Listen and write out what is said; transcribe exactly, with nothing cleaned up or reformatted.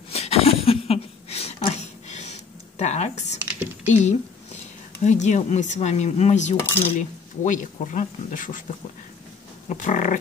Такс. И где мы с вами мазюкнули? Ой, аккуратно, да что ж такое?